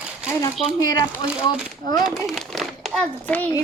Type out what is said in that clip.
Ay, naku, ang hirap. Oy, oh. Okay.